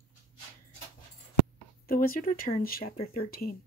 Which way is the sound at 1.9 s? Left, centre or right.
Left.